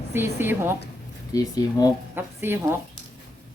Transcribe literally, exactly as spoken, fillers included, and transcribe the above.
สี่สี่หก สี่สี่หก กับสี่หก